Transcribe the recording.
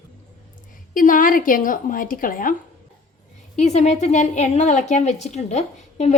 ഈ നാരൊക്കെ അങ്ങ് മാറ്റിക്കളയാം. ഈ സമയത്ത് ഞാൻ എണ്ണ തിളയ്ക്കാൻ വെച്ചിട്ടുണ്ട്. ഞാൻ.